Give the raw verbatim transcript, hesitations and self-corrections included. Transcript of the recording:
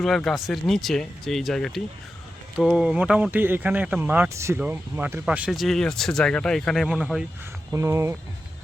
গাছের নিচে যে এই জায়গাটি, তো মোটামুটি এখানে একটা মাঠ ছিল, মাঠের পাশে যে হচ্ছে জায়গাটা, এখানে মনে হয় কোনো।